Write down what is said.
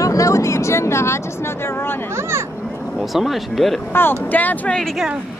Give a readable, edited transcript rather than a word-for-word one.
I don't know the agenda. I just know they're running. Well, somebody should get it. Oh, Dad's ready to go.